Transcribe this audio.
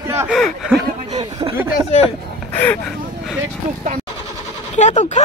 Khe tongkha.